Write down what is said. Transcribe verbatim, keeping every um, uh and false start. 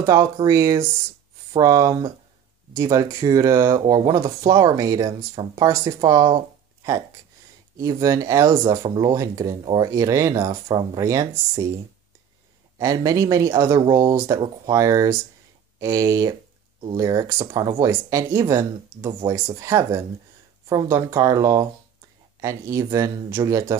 Valkyries from Die Walküre, or one of the Flower Maidens from Parsifal, heck, even Elsa from Lohengrin or Irena from Rienzi, and many, many other roles that requires a lyric soprano voice, and even the voice of heaven from Don Carlo, and even Giulietta.